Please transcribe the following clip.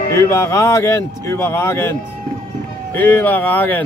Überragend, überragend, überragend.